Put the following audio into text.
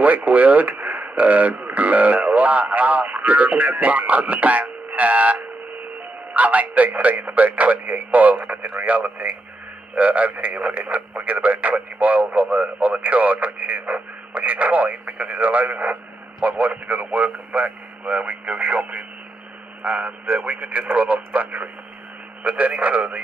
Wickwood. They say it's about 28 miles, but in reality, out here we get about 20 miles on a charge, which is fine because it allows my wife to go to work and back. We can go shopping, and we can just run off battery. But any further,